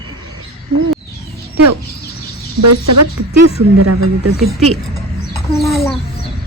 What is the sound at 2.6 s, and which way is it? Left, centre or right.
Speech, right.